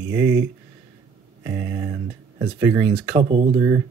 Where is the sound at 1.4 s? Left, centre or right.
Centre.